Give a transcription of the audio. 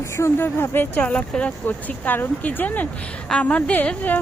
সুন্দরভাবে চলাফেরা করছি। কারণ কি জানেন, আমাদের